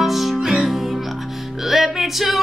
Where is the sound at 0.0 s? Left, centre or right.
Centre.